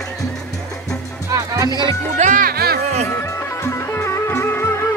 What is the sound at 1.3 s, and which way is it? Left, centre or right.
Music, right.